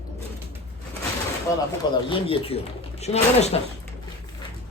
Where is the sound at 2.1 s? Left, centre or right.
Centre.